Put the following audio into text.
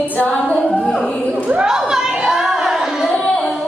Time that we Oh my God!